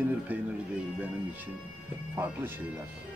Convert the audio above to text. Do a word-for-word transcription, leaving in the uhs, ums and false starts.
Peynir peynir değil benim için. Farklı şeyler.